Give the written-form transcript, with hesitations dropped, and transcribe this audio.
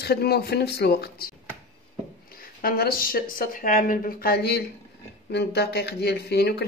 تخدموه في نفس الوقت. غنرش سطح العمل بالقليل من الدقيق ديال الفينو.